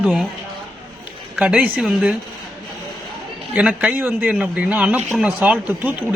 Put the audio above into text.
கடைசி வந்து எனக்கு கை வந்து என்ன அப்படின்னா அன்னபூர்ணா சால்ட்டு தூத்துக்குடி.